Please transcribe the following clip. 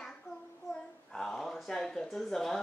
公公。好，下一个，这是什么？